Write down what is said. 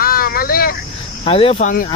మళ్ళీ అదే.